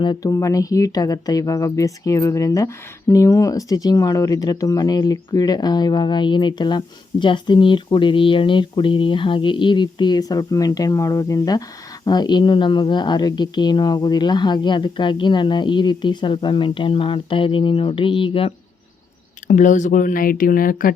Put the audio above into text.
ತುಂಬಾ ಹೀಟ್ ಆಗುತ್ತೆ ಇವಾಗ ಬೇಸಿಗೆ ಇರೋದ್ರಿಂದ. ನೀವು ಸ್ಟಿಚಿಂಗ್ ಮಾಡೋರಿದ್ರೆ ತುಂಬಾ ಲಿಕ್ವಿಡ್, ಇವಾಗ ಏನೈತಲ್ಲ, ಜಾಸ್ತಿ ನೀರು ಕುಡೀರಿ, ಎಳ್ನೀರು ಕುಡೀರಿ. ಹಾಗೆ ಈ ರೀತಿ ಸ್ವಲ್ಪ ಮೇಂಟೈನ್ ಮಾಡೋದ್ರಿಂದ ಏನು ನಮಗೆ ಆರೋಗ್ಯಕ್ಕೆ ಏನೂ ಆಗೋದಿಲ್ಲ. ಹಾಗೆ ಅದಕ್ಕಾಗಿ ನಾನು ಈ ರೀತಿ ಸ್ವಲ್ಪ ಮೇಂಟೈನ್ ಮಾಡ್ತಾಯಿದ್ದೀನಿ ನೋಡಿರಿ. ಈಗ ಬ್ಲೌಸ್ಗಳು ನೈಟ್ ಇವನ್ನೆಲ್ಲ ಕಟ್.